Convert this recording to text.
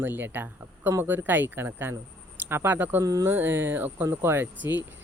കേട്ടോ, ഒക്കെ നമുക്കൊരു കൈ കണക്കാണ്. അപ്പോൾ അതൊക്കെ ഒന്ന് കുഴച്ച്.